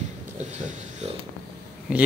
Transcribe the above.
अच्छा, चलो।